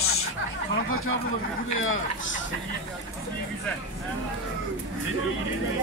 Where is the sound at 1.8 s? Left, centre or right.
Left.